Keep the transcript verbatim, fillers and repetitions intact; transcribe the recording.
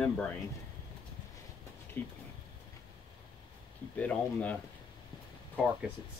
Membrane. Keep, keep it on the carcass itself.